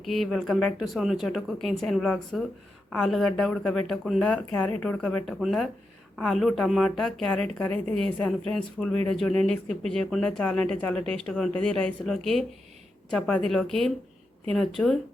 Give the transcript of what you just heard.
Welcome back to Sonu Chotu cookings and vlogs. ఆలుగడ్డ ఉడకబెట్టకుండా, carrot ఉడకబెట్టకుండా ఆలు టమాటా carrot curry అయితే చేశాను friends. Full video చూడండి, స్కిప్ చేయకుండా. చాలా అంటే చాలా టేస్ట్గా ఉంటుంది. రైస్లోకి చపాతీలోకి తినొచ్చు.